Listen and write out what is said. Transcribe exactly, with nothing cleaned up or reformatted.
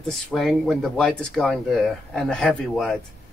The swing when the weight is going there and a heavy weight.